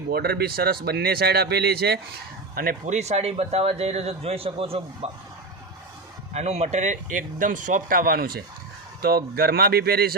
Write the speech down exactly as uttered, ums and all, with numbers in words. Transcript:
Border બી સરસ બંને side આપેલી છે અને પૂરી સાડી બતાવવા જઈ રહ્યો છું, જોઈ શકો છો. બ- આનું મટીરિયલ એકદમ સોફ્ટ આવવાનું છે, તો ઘરમાં બી પહેરી.